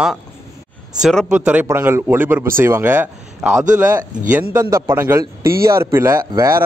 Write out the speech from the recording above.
சிறப்பு திரைப்படங்கள் ஒளிபரப்பு செய்வாங்க. அதில் எந்தெந்த படங்கள் டிஆர்பியில் வேறு.